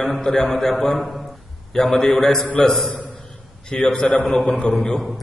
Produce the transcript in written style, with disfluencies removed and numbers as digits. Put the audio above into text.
त्यानंतर यामध्ये UDISE plus ही website आपण ओपन करून घेऊ.